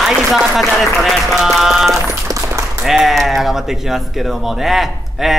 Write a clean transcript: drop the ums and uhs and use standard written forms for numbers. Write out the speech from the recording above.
相沢和也です。お願いします。頑張っていきますけれどもね。